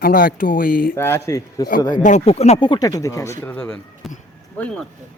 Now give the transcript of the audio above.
আমরা একটু ওই তা আছি, সুস্থ থাকেন। বড় পুকুর না, পুকুরটা একটু দেখে আসি। ভিতরে যাবেন। বই মরতে।